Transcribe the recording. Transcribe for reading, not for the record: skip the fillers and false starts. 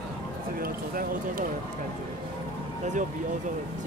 这个走在欧洲上的感觉，但是又比欧洲的近。